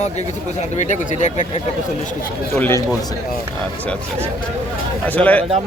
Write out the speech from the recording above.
কেউ কিছু কইছে না, তবে এটা কইছে, এটা 1,40,000 কিছু। 40 বলছে। আচ্ছা আচ্ছা আচ্ছা। আসলে।